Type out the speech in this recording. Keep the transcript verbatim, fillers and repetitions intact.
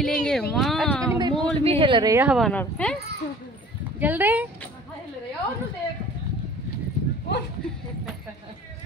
मिलेंगे वहाँ मॉल में। हिल रहे हैं हवा नाल। हैं, जल रहे। हिल रहे।